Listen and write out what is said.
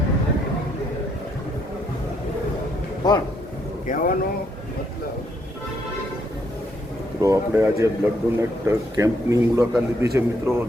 પણ કહેવાનો મતલબ, મિત્રો, આપણે આજે બ્લડ ડોનેટ કેમ્પની મુલાકાત લીધી છે મિત્રો.